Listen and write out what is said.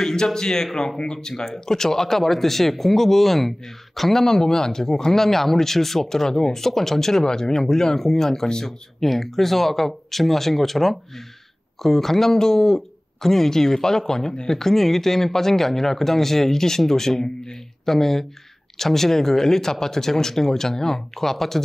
인접지의 그런 공급 증가예요? 그렇죠. 아까 말했듯이 공급은 강남만 보면 안 되고 강남이 아무리 지을 수 없더라도 수도권 전체를 봐야 돼요. 왜냐면 물량을 공유하니까요. 그렇죠, 그렇죠. 예. 그래서 아까 질문하신 것처럼 그 강남도 금융위기 이후에 빠졌거든요. 근데 금융위기 때문에 빠진 게 아니라 그 당시에 이기 신도시, 그다음에 잠실의 그 엘리트 아파트 재건축된 거 있잖아요. 그 아파트.